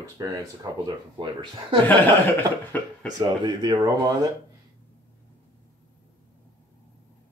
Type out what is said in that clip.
Experience a couple different flavors. So the aroma on it.